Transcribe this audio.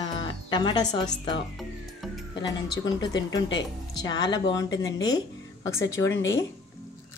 టమాటా సాస్తో ఇలా నంచుకుంటూ తింటుంటే చాలా బాగుంటుందండి. ఒకసారి చూడండి.